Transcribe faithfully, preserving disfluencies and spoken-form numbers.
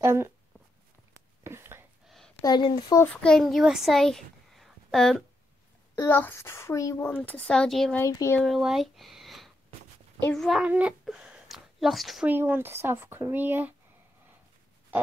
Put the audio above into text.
Um, then in the fourth game, U S A um, lost three one to Saudi Arabia away. Iran lost three one to South Korea.